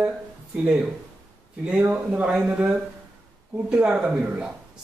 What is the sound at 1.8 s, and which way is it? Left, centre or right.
Speech, centre.